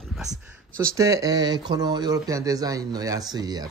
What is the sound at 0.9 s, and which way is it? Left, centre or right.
Speech, centre.